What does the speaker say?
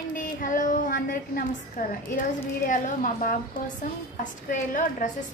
అండి, హలో అందరికీ నమస్కారం. ఈరోజు వీడియోలో మా బాబు కోసం ఫస్ట్ క్రైలో డ్రెస్సెస్.